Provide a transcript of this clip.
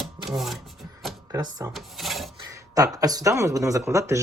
Ой, краса. Так, а сюди ми будемо закладати.